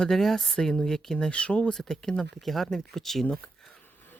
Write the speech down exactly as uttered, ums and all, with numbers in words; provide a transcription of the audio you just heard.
Благодаря сину, який знайшов, це такий нам такий гарний відпочинок.